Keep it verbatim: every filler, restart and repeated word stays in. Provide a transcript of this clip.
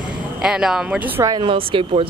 And um, we're just riding little skateboards.